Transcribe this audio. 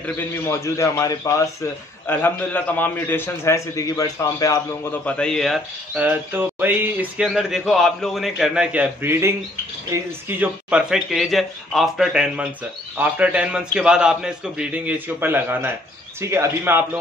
Ribbon भी मौजूद है हमारे पास। अल्हम्दुलिल्लाह तमाम म्यूटेशंस हैं सिद्दीकी बर्ड्स फार्म पे, आप लोगों को तो पता ही है यार। तो भाई इसके अंदर देखो आप लोगों ने करना क्या है, ब्रीडिंग इसकी जो परफेक्ट एज है आफ्टर 10 मंथ्स है। आफ्टर 10 मंथ्स के बाद आपने इसको ब्रीडिंग एज के ऊपर लगाना है, ठीक है। अभी मैं आप लोगों